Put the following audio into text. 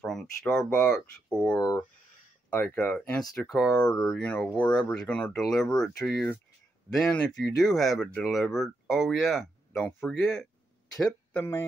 Starbucks or like a Instacart or, you know, wherever's going to deliver it to you. Then if you do have it delivered, oh yeah, don't forget, tip the man.